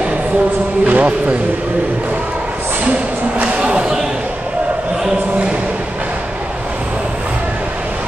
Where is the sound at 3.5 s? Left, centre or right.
Right.